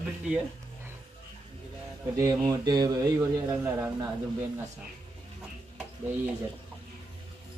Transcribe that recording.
Beli ya. Gede mode bhâi kok larang-larang na' tumben ngasah. Dâ' iyâ, Jat.